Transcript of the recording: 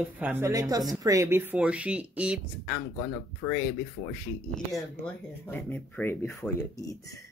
Family, so let us pray before she eats. I'm gonna pray before she eats. Yeah, go ahead. Let me pray before you eat.